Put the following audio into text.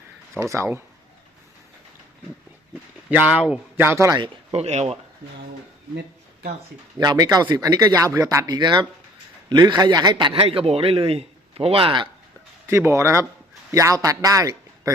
สองเสา ยาวยาวเท่าไหร่ พวก L อะ ยาวเมตร90 ยาวไม่90อันนี้ก็ยาวเผื่อตัดอีกนะครับ หรือใครอยากให้ตัดให้ก็บอกได้เลย เพราะว่าที่บอกนะครับ ยาวตัดได้แต่